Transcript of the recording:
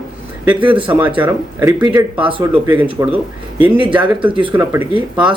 వ్యక్తిగత సమాచారం, రిపీటెడ్ పాస్వర్డ్లు ఉపయోగించకూడదు. ఎన్ని జాగ్రత్తలు తీసుకున్నప్పటికీ.